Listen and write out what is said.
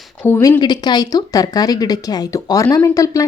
ಹೂವಿನ ಗಿಡಕ್ಕೆ ಆಯಿತು, ತರಕಾರಿ ಗಿಡಕ್ಕೆ ಆಯಿತು, ಆರ್ನಮೆಂಟಲ್ ಪ್ಲಾಂಟ್.